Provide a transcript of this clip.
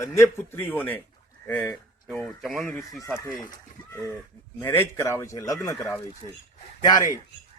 બંને પુત્રીઓને તેઓ ચ્યવન ઋષિ સાથે મેરેજ કરાવે છે, લગ્ન કરાવે છે. ત્યારે